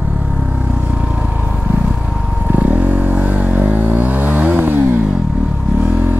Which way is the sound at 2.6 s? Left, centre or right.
Right.